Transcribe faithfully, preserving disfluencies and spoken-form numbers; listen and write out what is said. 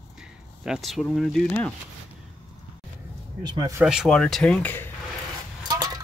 That's what I'm gonna do now. Here's my freshwater tank.